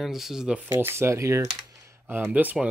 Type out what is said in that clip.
This is the full set here. This one